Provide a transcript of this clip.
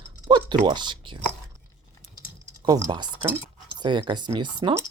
Потрошки. Ковбаска. Це якась м'ясна.